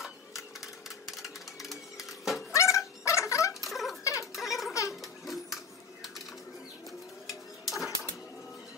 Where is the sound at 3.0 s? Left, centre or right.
Left.